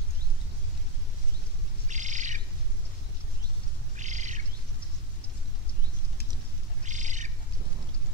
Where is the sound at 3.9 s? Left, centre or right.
Right.